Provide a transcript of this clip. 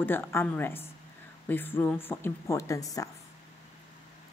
Armrest with room for important stuff.